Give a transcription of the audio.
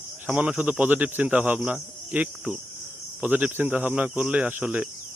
সামান্য শুধু পজিটিভ চিন্তা ভাবনা, একটু পজিটিভ চিন্তা ভাবনা করলে আসলে।